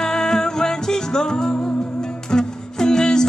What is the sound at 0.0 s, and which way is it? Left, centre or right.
Music, centre.